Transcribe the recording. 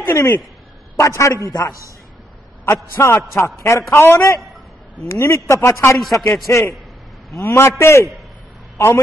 નિમિત્ત પછાડી દીધા છે. અચ્છા અચ્છા ખેરખાઓને નિમિત્ત પછાડી શકે છે. માટે.